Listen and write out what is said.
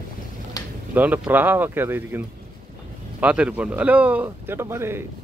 അതുകൊണ്ട് പ്രാവൊക്കെ അതായിരിക്കുന്നു, പാത്തിരിപ്പുണ്ട്. ഹലോ ചേട്ടന്മാരെ.